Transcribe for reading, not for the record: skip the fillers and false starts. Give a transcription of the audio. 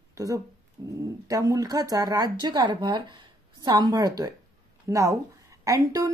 तो जो त्या मुलखाचा राज्यकारभार सांभाळतोय. Now Antony.